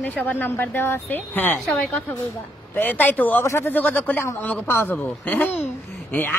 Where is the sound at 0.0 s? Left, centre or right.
Left.